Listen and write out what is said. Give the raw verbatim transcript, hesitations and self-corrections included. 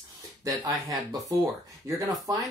that I had before. You're gonna find